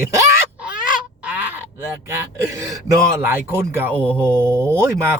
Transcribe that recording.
นะคะ เนาะหลายคนก็โอ้โหมา